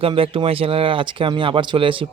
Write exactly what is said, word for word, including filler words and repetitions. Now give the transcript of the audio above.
Welcome back to my channel. আজকে আমি আবার চলে এসেছি।